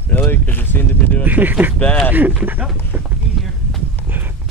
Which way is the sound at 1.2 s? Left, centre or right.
Right.